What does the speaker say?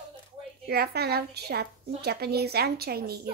You're a fan of Japanese and Chinese.